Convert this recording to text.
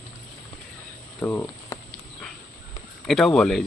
তো এটাও বলে।